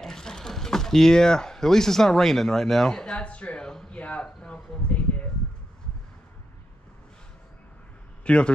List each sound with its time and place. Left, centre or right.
0.0 s speech: centre
8.3 s a man's voice: centre